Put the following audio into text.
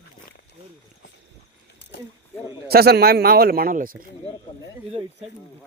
Sir sir, మా వాళ్ళు, మన వాళ్ళే సార్.